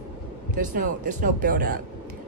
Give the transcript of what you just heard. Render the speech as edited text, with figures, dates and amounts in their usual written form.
There's no build up.